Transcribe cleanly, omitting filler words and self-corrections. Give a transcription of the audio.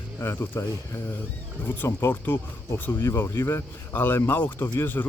Tutaj dowódcą portu, obsługiwał Rivę, ale mało kto wie, że